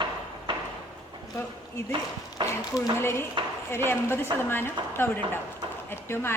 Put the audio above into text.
അപ്പോൾ ഇത് പുഴുങ്ങലരി ഒരു 80% തവിടുണ്ടാവും. ഏറ്റവും.